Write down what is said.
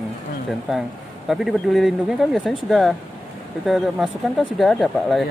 Centang. Tapi di Peduli Lindungi kan biasanya sudah kita masukkan kan sudah ada Pak layak.